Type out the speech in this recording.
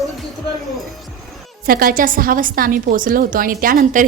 सकाळच्या 6 वाजता आम्ही पोहोचलो होतो आणि त्यानंतर.